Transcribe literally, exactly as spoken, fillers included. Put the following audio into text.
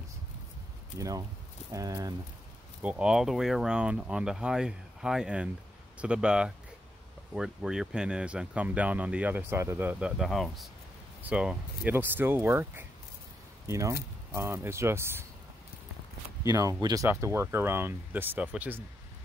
You know, and go all the way around on the high, high end to the back where, where your pin is, and come down on the other side of the, the, the house. So it'll still work, you know, um, it's just, you know, we just have to work around this stuff, which is